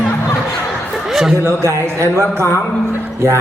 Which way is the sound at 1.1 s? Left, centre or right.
Centre.